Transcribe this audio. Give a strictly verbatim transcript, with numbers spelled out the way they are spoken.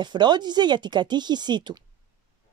Φρόντιζε για την κατήχησή του.